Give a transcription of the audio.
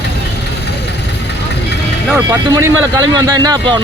என்ன ஒரு 10 மணி மேலே கிளம்பி வந்தால் என்ன இப்போ?